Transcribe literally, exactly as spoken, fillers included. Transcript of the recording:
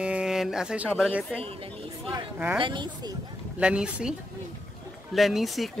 Asa yung siya barangay te? Lanisi. Ha? Lanisi. Lanisi? Lanisi.